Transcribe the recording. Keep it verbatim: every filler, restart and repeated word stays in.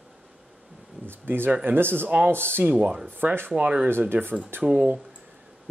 These are, and this is all seawater. Fresh water is a different tool.